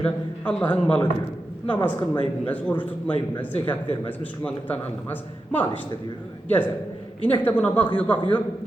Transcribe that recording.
Allah'ın malı diyor. Namaz kılmayı bilmez, oruç tutmayı bilmez, zekat vermez, Müslümanlıktan anlamaz. Mal işte diyor, gezer. İnek de buna bakıyor bakıyor.